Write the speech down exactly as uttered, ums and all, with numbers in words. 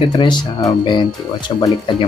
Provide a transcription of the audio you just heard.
three, twenty-eight. Baliktad yung